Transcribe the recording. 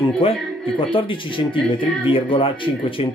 di 14 cm, 5 cm.